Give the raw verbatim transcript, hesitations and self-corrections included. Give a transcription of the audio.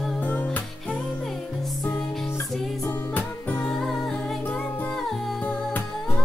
Hey baby, say stays on my mind, and I.